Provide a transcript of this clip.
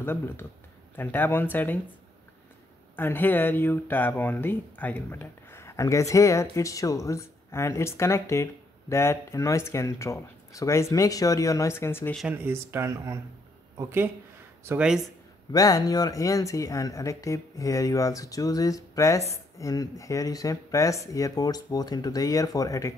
The Bluetooth. Then tap on settings, and here you tap on the icon button, and guys, here it shows and it's connected that noise control. So guys, make sure your noise cancellation is turned on. Okay, so guys, when your ANC and adaptive, here you also choose is press in here you say press earpods both into the ear for